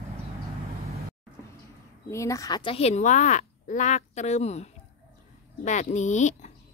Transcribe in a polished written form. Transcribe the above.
นี่นะคะจะเห็นว่ารากตรึม แบบนี้